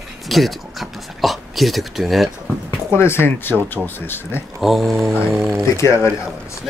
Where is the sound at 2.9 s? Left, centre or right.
Left.